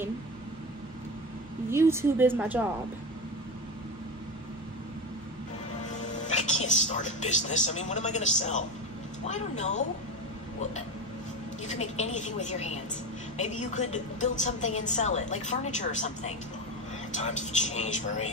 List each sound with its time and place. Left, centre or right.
1.7 s a woman's voice: centre
5.9 s a woman's voice: centre
11.6 s a woman's voice: centre